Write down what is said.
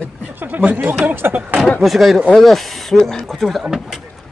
虫がいる。おはようございます。こっちも来た。